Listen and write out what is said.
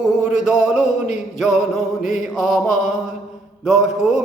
দলনী জননী আমার দশমী।